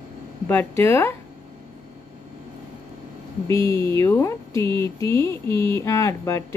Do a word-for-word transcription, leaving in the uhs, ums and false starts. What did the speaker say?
Butter, B U T T E R, butter.